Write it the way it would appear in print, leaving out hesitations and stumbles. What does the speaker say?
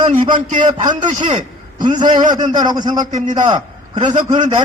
이번 기회에 반드시 분쇄해야 된다라고 생각됩니다. 그래서 그.